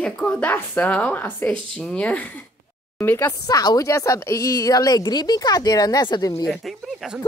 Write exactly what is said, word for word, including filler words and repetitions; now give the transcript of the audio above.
Recordação, a cestinha. Ademir, saúde essa, e alegria e brincadeira, né, seu Ademir? É, tem que brincar.